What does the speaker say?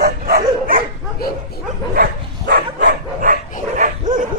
(no speech)